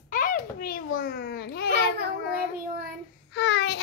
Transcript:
Everyone. Hey Hello, everyone. Everyone. Hi.